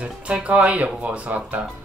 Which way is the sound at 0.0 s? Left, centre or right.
Centre.